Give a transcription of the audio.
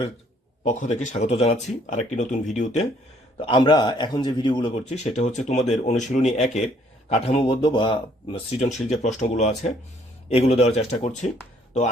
পক্ষ থেকে স্বাগত জানাচ্ছি আরেকটি নতুন ভিডিওতে। তো আমরা এখন যে ভিডিওগুলো করছি সেটা হচ্ছে তোমাদের অনুশীলনী একের কাঠামোবদ্ধ বা সৃজনশীল যে প্রশ্নগুলো আছে এগুলো দেওয়ার চেষ্টা করছি। তো।